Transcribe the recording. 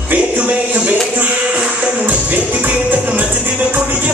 ਵੇਖ ویکھ ویکھ ویکھ تینوں ویکھ کے تینوں نچدی وے کڑیے۔